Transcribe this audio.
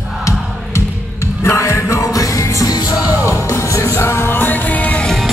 Najednou blízký jsou si vzdálený.